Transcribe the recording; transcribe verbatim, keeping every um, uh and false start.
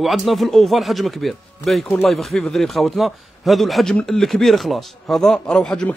وعندنا في ال ovale حجم كبير باه يكون live خفيف ظريف خاوتنا. هذو الحجم الكبير خلاص، هذا راهو حجم.